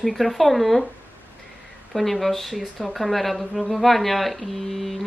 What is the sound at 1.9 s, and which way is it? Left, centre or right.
A woman's voice, centre.